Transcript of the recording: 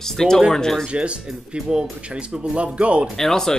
Stick to oranges. And Chinese people love gold. And also,